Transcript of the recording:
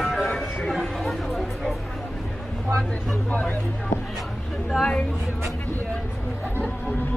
Шатаемся вообще.